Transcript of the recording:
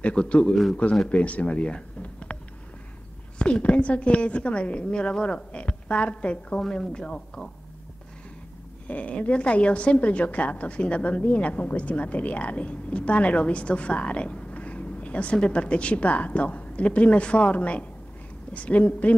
Ecco, tu cosa ne pensi, Maria? Sì, penso che siccome il mio lavoro parte come un gioco, in realtà io ho sempre giocato fin da bambina con questi materiali, il pane l'ho visto fare, ho sempre partecipato, le prime forme, le prime.